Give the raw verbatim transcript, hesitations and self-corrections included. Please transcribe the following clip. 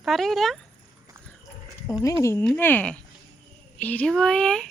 പറയൂല. ഒന്ന് നിന്നേ എരിപോയേ.